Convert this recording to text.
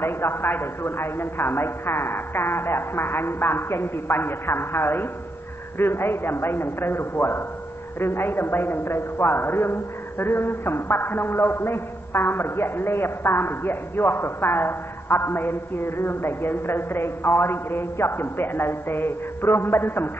ដោះស្រាយដោយខ្លួនឯងនឹងថាម៉េចថាការដែលអាត្មាអញបានចេញពីបញ្ញខណ្ឌហើយរឿងអីដើម្បីនឹងត្រូវរវល់រឿងអីដើម្បីនឹងត្រូវខ្វល់រឿងសម្បត្តិក្នុងលោកនេះតាមរយៈលាភតាមរយៈយសសរសើរអត់មែនជារឿងដែលយើងត្រូវត្រេកអររីករាយជាប់ជំពាក់នៅទេព្រោះមិនសំ